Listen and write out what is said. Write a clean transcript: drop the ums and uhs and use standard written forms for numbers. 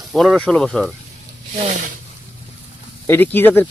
15-16 বছর। হ্যাঁ। এটি কি জাতের?